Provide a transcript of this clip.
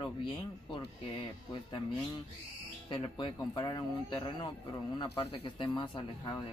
Bien, porque pues también se le puede comprar en un terreno, pero en una parte que esté más alejado de